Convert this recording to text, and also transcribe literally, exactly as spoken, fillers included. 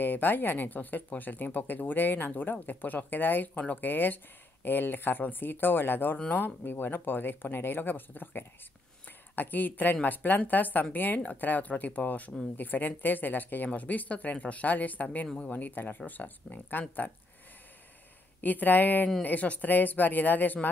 Vayan. Entonces, pues el tiempo que duren han durado. Después os quedáis con lo que es el jarroncito o el adorno y bueno, podéis poner ahí lo que vosotros queráis. Aquí traen más plantas también, trae otro tipos diferentes de las que ya hemos visto. Traen rosales también, muy bonitas las rosas, me encantan. Y traen esos tres variedades más.